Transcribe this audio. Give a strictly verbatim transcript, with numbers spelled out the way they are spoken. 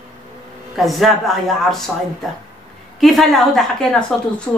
كذاب آه يا عرصة انت. كيف هلا هدى حكينا صوت وصورة.